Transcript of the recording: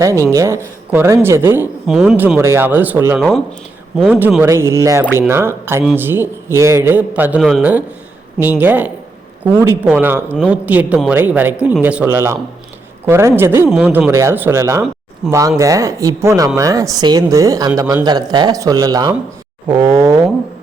நீங்கள் குறைஞ்சது 3 முறையாவது சொல்லணும். 3 முறை இல்லை அப்படின்னா 5, 7, 11, நீங்கள் கூடி போனால் 108 முறை வரைக்கும் நீங்கள் சொல்லலாம். குறைஞ்சது 3 முறையாவது சொல்லலாம். வாங்க இப்போ நம்ம சேர்ந்து அந்த மந்திரத்தை சொல்லலாம். ஓம்.